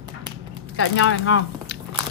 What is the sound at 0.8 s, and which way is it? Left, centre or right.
Speech, left.